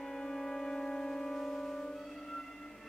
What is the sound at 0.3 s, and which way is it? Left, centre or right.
Music, centre.